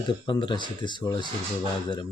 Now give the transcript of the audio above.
इथं 1500 ते 1600 रुपये बाजार आहे.